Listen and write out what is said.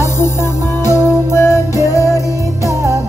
Aku tak mau menderita.